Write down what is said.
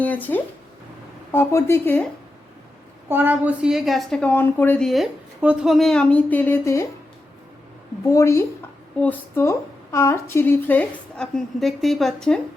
নিয়েছি। অপরদিকে কড়া বসিয়ে গ্যাসটাকে অন করে দিয়ে প্রথমে আমি তেলেতে বড়ি, পোস্ত আর চিলি ফ্লেক্স আপনি দেখতেই পাচ্ছেন।